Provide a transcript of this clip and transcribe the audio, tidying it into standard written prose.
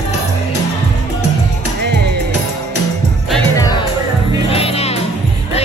Hey.